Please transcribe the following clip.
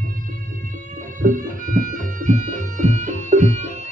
(no speech)